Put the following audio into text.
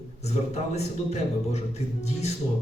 зверталися до Тебе, Боже, Ти дійсно.